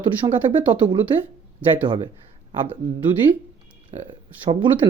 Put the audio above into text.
যতটি সংখ্যা থাকবে ততগুলোতে যাইতে হবে। আর যদি সবগুলোতে।